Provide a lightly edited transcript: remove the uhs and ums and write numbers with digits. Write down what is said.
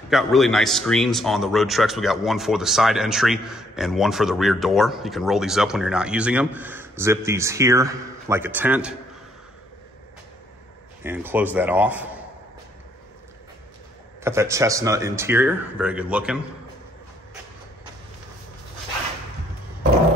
Got really nice screens on the Roadtreks. We got one for the side entry and one for the rear door. You can roll these up when you're not using them. Zip these here like a tent and close that off. Got that chestnut interior, very good looking.